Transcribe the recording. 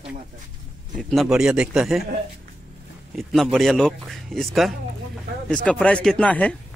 इतना बढ़िया देखता है, इतना बढ़िया लुक इसका। इसका प्राइस कितना है?